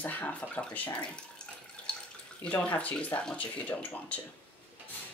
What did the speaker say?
A half a cup of sherry. You don't have to use that much if you don't want to.